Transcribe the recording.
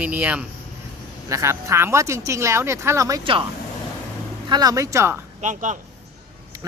มีเนียม นะครับ ถามว่าจริง ๆ แล้วเนี่ยถ้าเราไม่เจาะ กล้องกล้อง